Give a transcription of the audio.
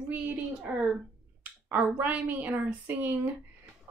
Reading, our rhyming and our singing.